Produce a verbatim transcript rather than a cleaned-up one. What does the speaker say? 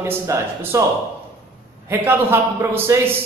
Minha Cidade. Pessoal, recado rápido para vocês.